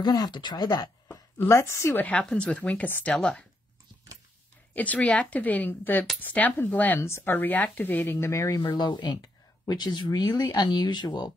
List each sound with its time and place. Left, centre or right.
0.0 s speech: left
1.0 s a sound: left
2.0 s a woman's voice: left
4.7 s a woman's voice: left
7.0 s speech: left
7.3 s a woman's voice: left
8.7 s speech: left